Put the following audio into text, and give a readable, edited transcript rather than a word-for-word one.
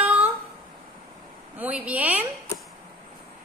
Muy bien.